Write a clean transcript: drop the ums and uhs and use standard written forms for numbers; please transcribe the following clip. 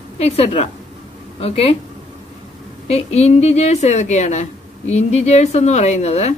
Etcetera. Okay, integers ഏതൊക്കെയാണ്? Integers എന്ന് പറയുന്നത്